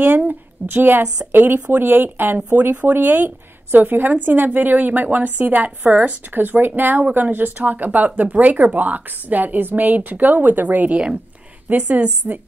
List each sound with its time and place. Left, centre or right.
0.2 s a woman's voice: right
6.3 s a woman's voice: right